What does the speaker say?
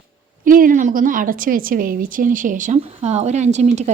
ഇനി ഇതിനെ നമുക്കൊന്ന് അടച്ച് വെച്ച് വേവിച്ചതിന് ശേഷം ഒരു 5 മിനിറ്റ്.